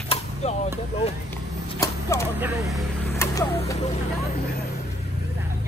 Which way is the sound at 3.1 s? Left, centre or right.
Centre.